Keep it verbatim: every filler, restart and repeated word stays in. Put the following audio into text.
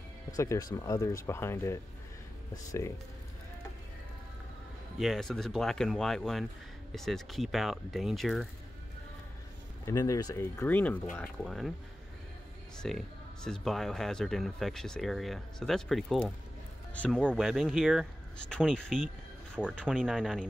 Looks like there's some others behind it. Let's see. Yeah, so this black and white one, it says keep out danger. And then there's a green and black one. Let's see, it says biohazard and infectious area. So that's pretty cool. Some more webbing here. It's twenty feet for twenty-nine ninety-nine.